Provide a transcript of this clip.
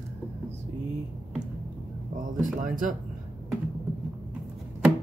See if all this lines up.